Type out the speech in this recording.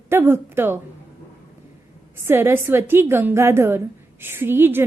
Bhakt Saraswati Gangadhar Shri.